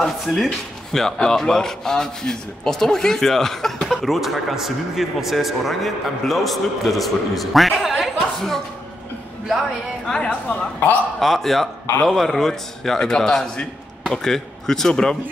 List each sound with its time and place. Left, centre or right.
0.0 s speech: centre
8.0 s a sound: centre
10.0 s speech: centre
11.1 s speech: centre